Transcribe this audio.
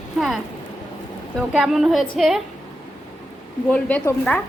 হ্যাঁ, তো কেমন হয়েছে বলবে তোমরা।